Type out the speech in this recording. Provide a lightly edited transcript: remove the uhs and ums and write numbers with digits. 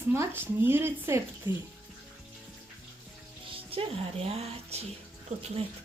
Смачні рецепти. Ще гарячі котлетки.